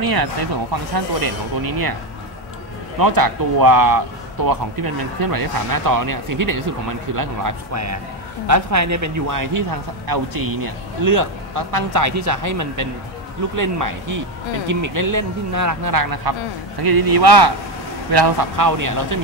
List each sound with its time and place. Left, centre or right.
0.0 s speech: right
3.0 s speech: right